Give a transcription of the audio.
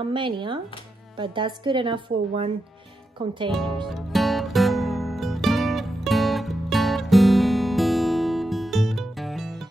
Many, huh? But that's good enough for one container.